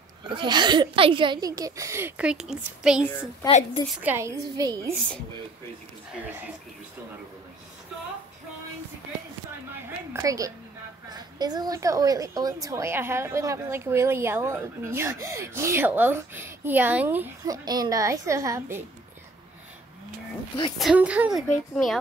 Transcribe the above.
Okay, I tried to get Cricket's face, not this guy's face. Away with crazy conspiracies because you're still not over Lane. Stop trying to get inside my head, Cricket. This is like a really old toy. I had it when I was like really yellow, young, and I still have it. But sometimes it wakes me up.